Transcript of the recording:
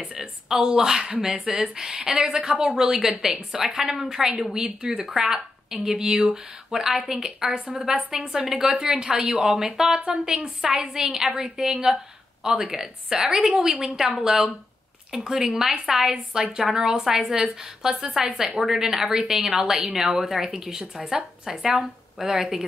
Misses, a lot of misses, and there's a couple really good things. So I kind of am trying to weed through the crap and give you what I think are some of the best things. So I'm gonna go through and tell you all my thoughts on things, sizing, everything, all the goods. So everything will be linked down below, including my size, like general sizes, plus the size I ordered and everything, and I'll let you know whether I think you should size up, size down, whether I think